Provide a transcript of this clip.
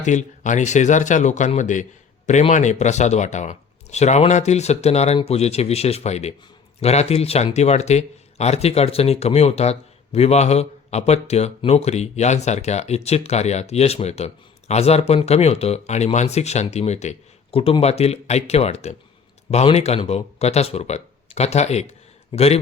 आणि शेजारच्या लोकांमध्ये प्रेमाने प्रसाद वाटावा. श्रावणातील सत्यनारायण पूजेचे विशेष फायदे: घरातील शांती वाढते, आर्थिक अडचणी कमी होतात, विवाह, अपत्य, नोकरी यांसारख्या इच्छित कार्यात यश मिळतं, आजारपण कमी होतं आणि मानसिक शांती मिळते, कुटुंबातील ऐक्य वाढतं. भावनिक अनुभव कथा स्वरूपात. कथा 1. गरीब.